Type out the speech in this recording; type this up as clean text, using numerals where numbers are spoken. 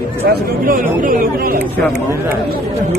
Siap.